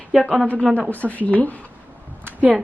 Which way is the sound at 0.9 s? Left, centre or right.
Left.